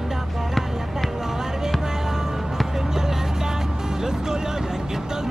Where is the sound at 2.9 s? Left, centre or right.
Centre.